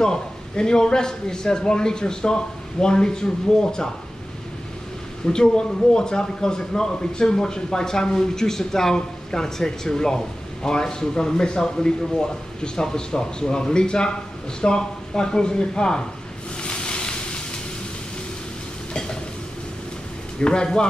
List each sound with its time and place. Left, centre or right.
0.0 s a man's voice: centre
5.2 s a man's voice: centre
16.6 s boat: left
20.3 s a man's voice: left